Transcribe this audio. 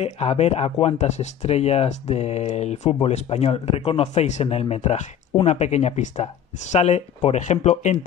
A ver a cuántas estrellas del fútbol español reconocéis en el metraje. Una pequeña pista. Sale, por ejemplo, en